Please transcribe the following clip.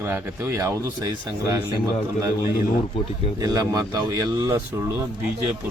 ಆಗತ್ತೇವೆ. ಯಾವುದು ಸಹಿ ಸಂಗ್ರಹ ಆಗಲಿ ಮತ್ತೊಂದಾಗಲಿ ಇಲ್ಲ. 100 ಕೋಟಿ ಕೇಳ್ತಾರೆ. ಎಲ್ಲ ಮತ್ತು ಅವು ಎಲ್ಲ ಸುಳ್ಳು. ಬಿಜೆಪಿ.